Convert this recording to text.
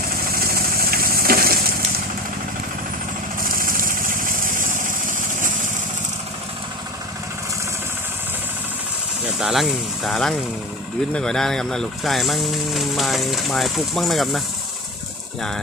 เนี่ยตาลังยืนไม่ค่อยได้นะครับนะลูกชายมั่งไม้ปุกมั่งนะครับนะ อย่า